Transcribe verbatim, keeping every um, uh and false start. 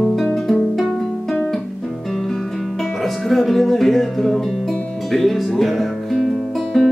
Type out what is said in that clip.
Разграблен ветром березняк.